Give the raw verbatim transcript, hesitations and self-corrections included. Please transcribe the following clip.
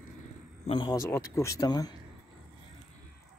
Mana hozir otib ko'rsataman.